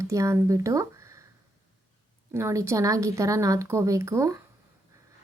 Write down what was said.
ಅಂದ್ಬಿಟ್ಟು. ನೋಡಿ, ಚೆನ್ನಾಗಿ ಈ ಥರ ನಾದ್ಕೋಬೇಕು.